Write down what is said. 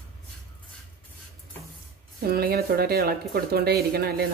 നമ്മളിങ്ങനെ തുടരെ ഇളക്കി കൊടുത്തുകൊണ്ടേ ഇരിക്കണം, അല്ലേ?